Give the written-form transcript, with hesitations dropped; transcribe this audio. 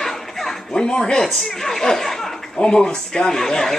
One more hit. Almost got me there.